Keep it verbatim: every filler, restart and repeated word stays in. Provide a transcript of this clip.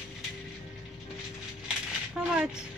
How much?